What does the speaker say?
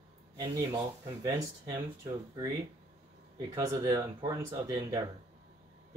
and Nemo convinced him to agree because of the importance of the endeavor.